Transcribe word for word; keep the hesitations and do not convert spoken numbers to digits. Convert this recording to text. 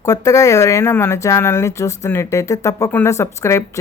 కొత్తగా ఎవరైనా మన ఛానల్ని చూస్తున్నట్టయితే తప్పకుండా సబ్స్క్రైబ్.